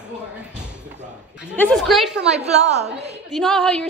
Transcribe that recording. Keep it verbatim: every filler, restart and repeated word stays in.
This is great for my vlog. You know how you were